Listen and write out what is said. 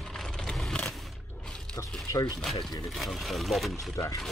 Customer's chosen a head unit, which I'm just going to lob into the dashboard.